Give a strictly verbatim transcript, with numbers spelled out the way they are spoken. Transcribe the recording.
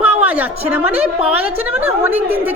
পাওয়া যাচ্ছে না, মানে পাওয়া যাচ্ছে না মানে অনেক দিন থেকে।